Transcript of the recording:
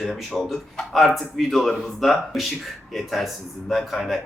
İncelemiş olduk. Artık videolarımızda ışık yetersizliğinden kaynaklı.